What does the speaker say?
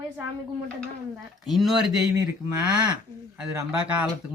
போய் சாமி கும்பிட்டு தான் வந்தேன். இன்னொரு தெய்வம் இருக்குமா, அது ரொம்ப காலத்துக்கு.